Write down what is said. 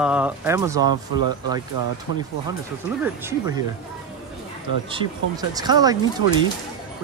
Amazon for like 2,400, so it's a little bit cheaper here. The cheap home set. It's kind of like Nitori.